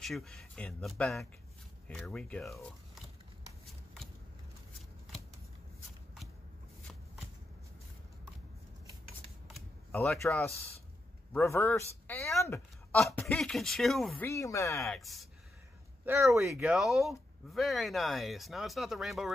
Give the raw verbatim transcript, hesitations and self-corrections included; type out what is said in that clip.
In the back. Here we go. Eelektross, reverse, and a Pikachu V MAX. There we go. Very nice. Now, it's not the Rainbow